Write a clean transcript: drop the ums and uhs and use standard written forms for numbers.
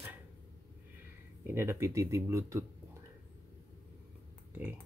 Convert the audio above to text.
Ini ada PTT Bluetooth. Oke.